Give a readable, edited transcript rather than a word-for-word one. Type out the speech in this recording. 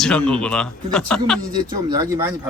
한 거구나. 근데 지금은 이제 좀 약이 많이.